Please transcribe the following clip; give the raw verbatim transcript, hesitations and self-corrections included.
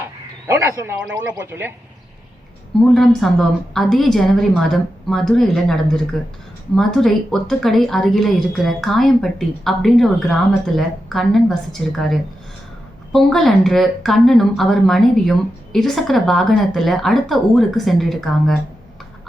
எவனா சொன்னா உன்னை உள்ள போக சொல்லி? மூன்றாம் சம்பவம் அதே ஜனவரி மாதம் மதுரையில் நடந்திருக்கு. மதுரை ஒத்தக்கடை அருகில இருக்கிற காயம்பட்டி அப்படின்ற ஒரு கிராமத்துல கண்ணன் வசிச்சிருக்காரு. பொங்கல் அன்று கண்ணனும் அவர் மனைவியும் இருசக்கர வாகனத்துல அடுத்த ஊருக்கு சென்றிருக்காங்க.